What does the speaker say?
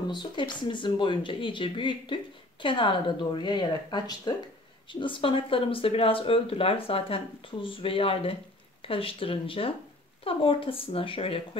Tepsimizin boyunca iyice büyüttük. Kenarlara doğru yayarak açtık. Şimdi ıspanaklarımız da biraz öldüler. Zaten tuz ve yağ ile karıştırınca tam ortasına şöyle koyalım.